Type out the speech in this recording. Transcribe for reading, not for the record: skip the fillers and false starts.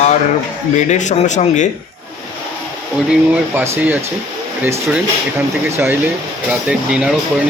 আর বেডের সঙ্গে সঙ্গে ওয়েটিং রুমের পাশেই আছে রেস্টুরেন্ট, এখান থেকে চাইলে রাতের ডিনারও করে।